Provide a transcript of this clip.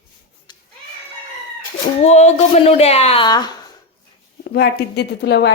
वो ग मनुड्या, वाटीत देते तुला.